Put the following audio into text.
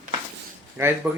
Guys बघ.